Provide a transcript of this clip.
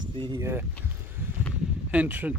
The entrance.